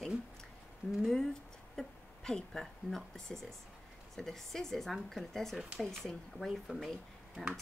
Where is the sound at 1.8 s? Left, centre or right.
Centre.